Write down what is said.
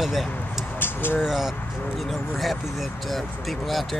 Of that. We're happy that people out there.